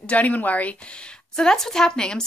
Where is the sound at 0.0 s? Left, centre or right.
Left.